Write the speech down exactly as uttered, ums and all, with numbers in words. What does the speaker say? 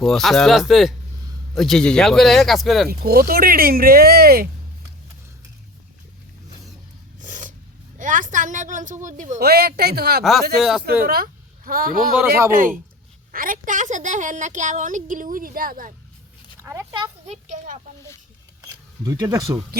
আস্তে আস্তে। ওই যে যে খেয়াল করে কাজ করেন। কত রে ডিম রে। রাস্তা আপনার গুলো সুপুর দিব। ওই একটাই তো হাফ। আস্তে আস্তে। কেমন বড় সাবু। আরেকটা আছে দেখেন নাকি আর অনেকগুলো উড়ি দেওয়া যায়। আরেকটা আছে দুইটা সাপ আমি দেখছি। দুইটা দেখছো?